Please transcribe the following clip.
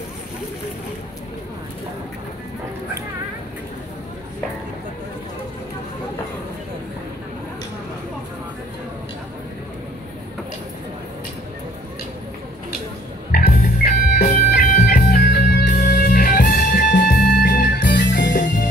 (no speech)